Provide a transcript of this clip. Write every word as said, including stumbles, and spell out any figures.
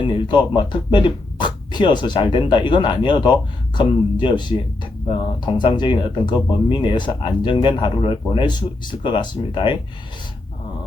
일도 뭐 특별히 팍 튀어서 잘 된다 이건 아니어도 큰 문제 없이 어, 통상적인 어떤 그 범위 내에서 안정된 하루를 보낼 수 있을 것 같습니다. 어,